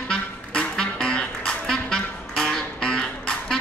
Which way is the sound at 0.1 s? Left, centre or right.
Centre.